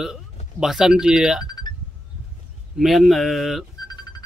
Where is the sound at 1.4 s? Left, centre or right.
Left.